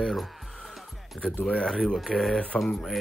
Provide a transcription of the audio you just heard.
El que tú ves arriba, que es